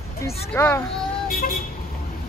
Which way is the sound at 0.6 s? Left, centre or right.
Centre.